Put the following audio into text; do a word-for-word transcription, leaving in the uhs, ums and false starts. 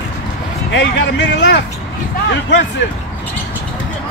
Hey, you got a minute left. Get aggressive.